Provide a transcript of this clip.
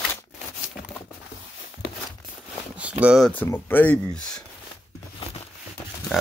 Much love to my babies.